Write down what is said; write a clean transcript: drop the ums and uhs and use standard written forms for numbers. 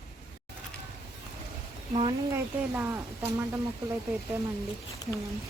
Morning అయితే ఇలా టమాటా మొక్కలు అయితే పెట్టామండి మేము.